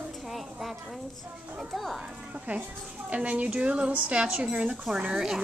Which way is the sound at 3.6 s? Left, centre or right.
Right.